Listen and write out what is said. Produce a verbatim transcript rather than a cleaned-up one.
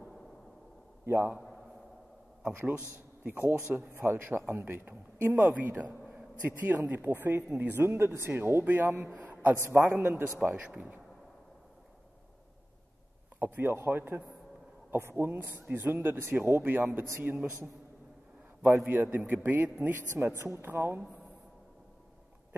Ja, am Schluss die große falsche Anbetung. Immer wieder zitieren die Propheten die Sünde des Jerobeam als warnendes Beispiel. Ob wir auch heute auf uns die Sünde des Jerobeam beziehen müssen, weil wir dem Gebet nichts mehr zutrauen?